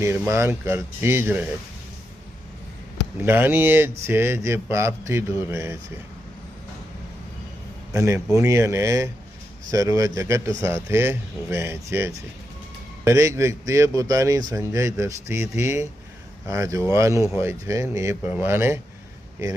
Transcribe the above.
નિર્માણ કરતી જ રહે છે. જ્ઞાની એ જ છે જે પાપથી દૂર રહે છે અને પુણ્યને સર્વ જગત સાથે વહેંચે છે. દરેક વ્યક્તિએ પોતાની સંજય દ્રષ્ટિથી આ જોવાનું હોય છે ને એ પ્રમાણે. એને.